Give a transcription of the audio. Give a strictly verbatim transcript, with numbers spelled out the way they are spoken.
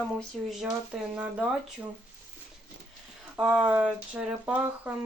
Уїжджати на дачу, а черепахам.